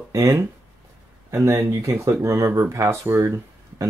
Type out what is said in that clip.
In, and then you can click remember password, and